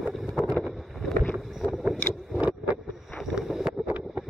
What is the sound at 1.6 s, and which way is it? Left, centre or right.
Boat, left.